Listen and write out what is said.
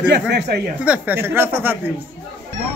Aqui é festa aí, ó. Tudo é festa, graças a Deus.